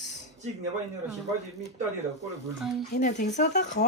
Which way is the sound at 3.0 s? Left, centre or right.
Left.